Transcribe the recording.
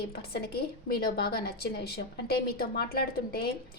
పర్సన్కి మీలో బాగా నచ్చిన విషయం అంటే మీతో మాట్లాడుతుంటే.